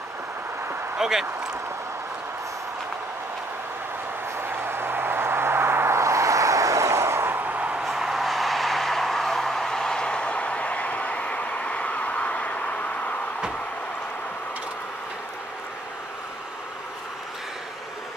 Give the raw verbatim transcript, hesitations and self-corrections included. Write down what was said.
Okay.